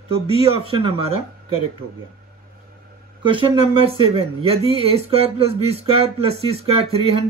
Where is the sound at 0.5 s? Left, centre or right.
Centre.